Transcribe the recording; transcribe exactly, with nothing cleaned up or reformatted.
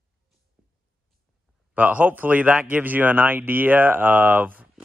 But hopefully that gives you an idea of